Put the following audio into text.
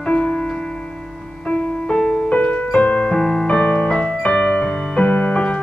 (no speech)